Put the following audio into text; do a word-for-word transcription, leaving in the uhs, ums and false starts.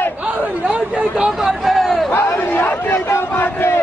காவிரி ஆற்றை காப்பாற்று. காவிரி ஆற்றை காப்பாற்று.